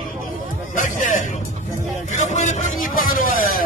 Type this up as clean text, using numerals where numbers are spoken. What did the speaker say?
Takže, kdo pojede první, pánové?